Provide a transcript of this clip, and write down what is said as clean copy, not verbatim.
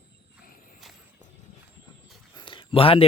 บ่ทันได้